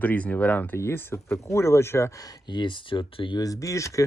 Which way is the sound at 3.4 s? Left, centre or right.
Left.